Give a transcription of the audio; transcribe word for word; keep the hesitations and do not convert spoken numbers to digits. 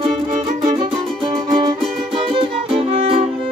(no speech)